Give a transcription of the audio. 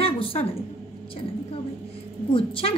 गुस्सा ना दिखाओ, गुस्सा ना दिखाओ भाई, गुस्सा।